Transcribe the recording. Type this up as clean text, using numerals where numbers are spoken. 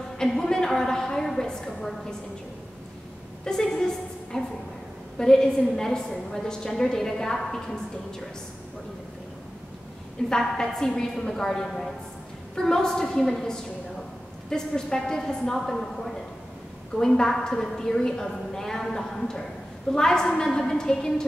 And women are at a higher risk of workplace injury. This exists everywhere, but it is in medicine where this gender data gap becomes dangerous or even fatal. In fact, Betsy Reed from The Guardian writes, "For most of human history, though, this perspective has not been recorded. Going back to the theory of man the hunter, the lives of men have been taken to